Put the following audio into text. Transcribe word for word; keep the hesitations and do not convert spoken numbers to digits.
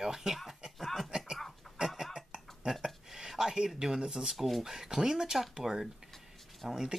I hated doing this in school. Clean the chalkboard. I don't even think.